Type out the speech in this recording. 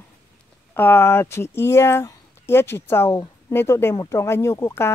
tsis iab, iab tsis txaus, nej tuaj de mus rau nqaij nyuj kuj qab.